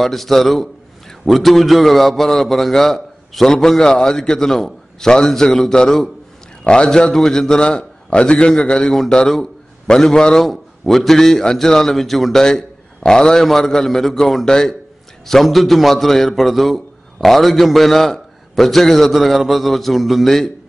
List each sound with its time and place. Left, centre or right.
0.0 s a man's voice: centre
10.4 s a man's voice: centre